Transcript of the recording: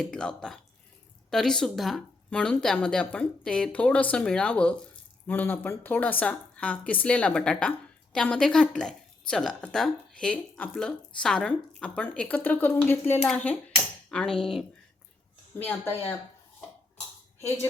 घेतला होता, तरीसुद्धा म्हणून त्यामध्ये आपण ते थोडंसं मिळावं म्हणून आपण थोडासा हा किसलेला बटाटा त्यामध्ये घातला आहे. चला, आता हे आपलं सारण आपण एकत्र करून घेतलेलं आहे आणि मी आता हे जे.